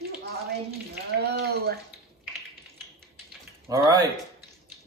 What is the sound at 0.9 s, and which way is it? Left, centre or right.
Speech, right.